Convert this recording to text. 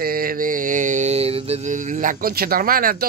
De la concha de tu hermana, todo.